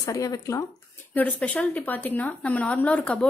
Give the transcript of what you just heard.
சரியாக வைக்கலாம். இதோட ஸ்பெஷாலிட்டி பார்த்தீங்கன்னா நம்ம நார்மலாக ஒரு கபோர்ட்.